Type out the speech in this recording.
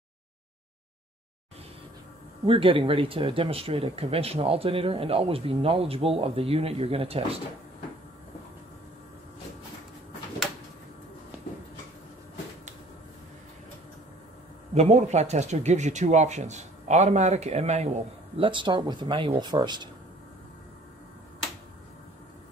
We're getting ready to demonstrate a conventional alternator, and always be knowledgeable of the unit you're going to test. The Motoplat tester gives you two options, automatic and manual. Let's start with the manual first.